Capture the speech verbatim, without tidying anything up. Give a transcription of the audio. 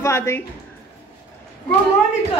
Hein? Qual o nome, cara?